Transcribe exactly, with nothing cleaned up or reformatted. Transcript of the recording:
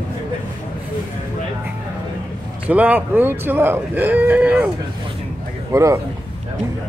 Chill out, bro. Chill out. Yeah. What up?